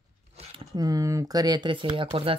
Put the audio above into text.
căreia trebuie să-i acordați.